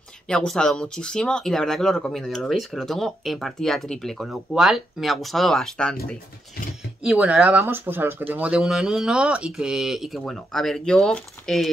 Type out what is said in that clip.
Me ha gustado muchísimo y la verdad que lo recomiendo, ya lo veis, que lo tengo en partida triple, con lo cual me ha gustado bastante. Y bueno, ahora vamos pues a los que tengo de uno en uno y que bueno, a ver, yo...